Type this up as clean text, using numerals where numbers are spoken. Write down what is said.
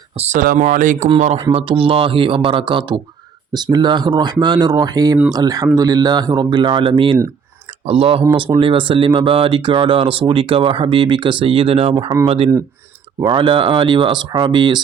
അസ്സലാമു അലൈക്കും വറഹ്മത്തുള്ളാഹി വബറകാതുഹു. ബിസ്മില്ലാഹിർ റഹ്മാനിർ റഹീം. അൽഹംദുലില്ലാഹി റബ്ബിൽ ആലമീൻ. അല്ലാഹുമ്മ സ്വല്ലി വസല്ലിം വബാരിക് അലാ റസൂലിക വഹബീബിക സയ്യിദിനാ മുഹമ്മദിൻ വഅലാ ആലി വഅസ്ഹാബി.